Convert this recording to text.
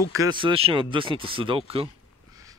Къде седеше на десната седалка.